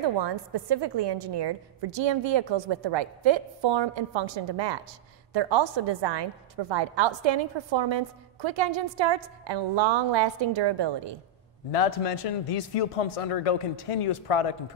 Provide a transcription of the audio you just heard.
The ones specifically engineered for GM vehicles with the right fit, form, and function to match. They're also designed to provide outstanding performance, quick engine starts, and long-lasting durability. Not to mention, these fuel pumps undergo continuous product improvement.